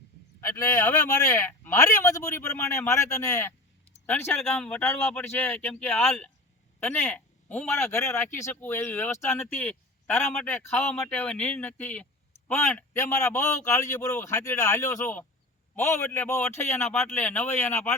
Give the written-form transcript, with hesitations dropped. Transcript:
એટલે હવે મારે મારી મજબૂરી પ્રમાણે મારે તને ત્રણ ચાર ગામ વટાડવા પડશે, કેમ કે હાલ તને હું મારા ઘરે રાખી શકું એવી વ્યવસ્થા નથી. તારા માટે ખાવા માટે હવે નીણ નથી. પણ તે મારા બહુ કાળજીપૂર્વક હાથીડા હાલ્યો છો, બહુ એટલે બહુ અઠૈયાના પાટલે નવૈયાના પાટલે.